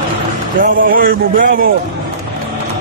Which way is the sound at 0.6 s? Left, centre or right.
Right.